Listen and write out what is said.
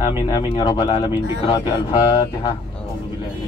Amin amin ya rabbal alamin. Bi qiraati al-Fatihah.